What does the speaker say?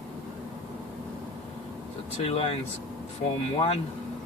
So two lanes form one.